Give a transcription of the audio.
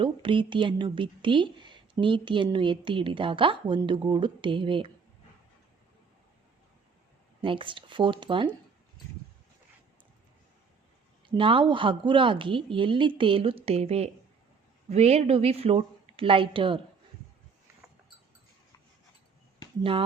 ಪ್ರೀತಿಯನ್ನು ಬಿತ್ತಿ, ನೀತಿಯನ್ನು ಎತ್ತಿ ಹಿಡಿದಾಗ ಒಂದುಗೂಡುತ್ತೇವೆ. Next, fourth one, ನಾವು ಹಗುರಾಗಿ ಎಲ್ಲಿ ತೇಲುತ್ತೇವೆ? Where do we float lighter? ನಾವು.